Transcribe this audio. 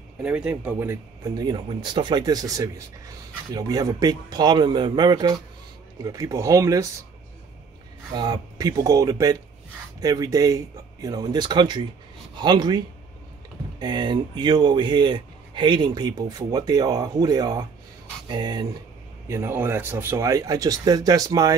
and everything. But when stuff like this is serious, you know, we have a big problem in America where people are homeless, people go to bed every day, you know, in this country, hungry, and you're over here hating people for what they are, who they are, and you know, all that stuff. So I just, that's my